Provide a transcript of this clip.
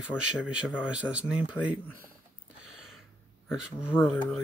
For Chevy Chevelle SS nameplate. Looks really, really